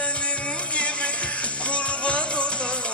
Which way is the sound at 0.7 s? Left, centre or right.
Left.